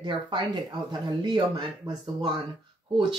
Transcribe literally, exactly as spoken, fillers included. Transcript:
They're finding out that a Leo man was the one who